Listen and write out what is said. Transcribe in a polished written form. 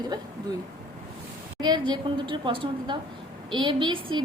যাবে 2। এর যে কোনো দুটির প্রশ্ন উত্তর দাও। A B C.